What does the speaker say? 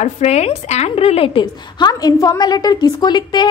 Friends and relatives. हम informal letter किसको लिखते हैं?